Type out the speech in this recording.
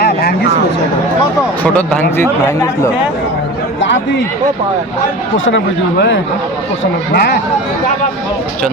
ছোট ভাঙছিল। 95 দিব ভাই, 95।